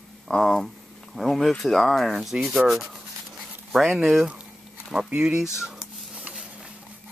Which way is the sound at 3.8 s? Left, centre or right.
Centre.